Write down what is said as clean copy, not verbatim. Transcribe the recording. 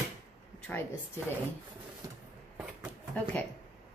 Try this today. Okay.